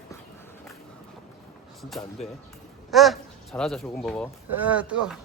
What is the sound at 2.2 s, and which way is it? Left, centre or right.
Speech, left.